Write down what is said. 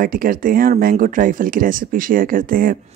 Party करते हैं और मैंगो ट्राइफल की रेसिपी शेयर करते हैं।